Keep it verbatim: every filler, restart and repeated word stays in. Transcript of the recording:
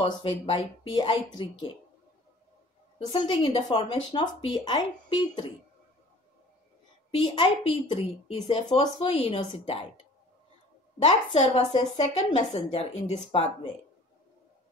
Phosphate by P I three K, resulting in the formation of P I P three. P I P three is a phosphoinositide that serves as a second messenger in this pathway.